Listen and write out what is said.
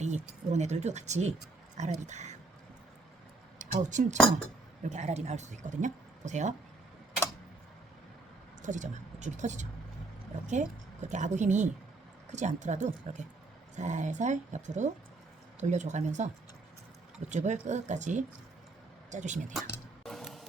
이런 애들도 같이 알알이 다, 아우, 침 나와. 이렇게 알알이 나올 수도 있거든요. 보세요. 터지죠. 막 묵즙이 터지죠. 이렇게 그렇게 아구 힘이 크지 않더라도 이렇게 살살 옆으로 돌려줘가면서 묵즙을 끝까지 짜주시면 돼요.